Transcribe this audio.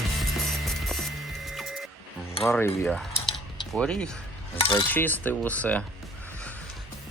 Варив я поріг, зачистив усе.